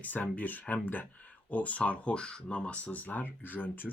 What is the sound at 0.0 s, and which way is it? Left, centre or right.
Speech, left.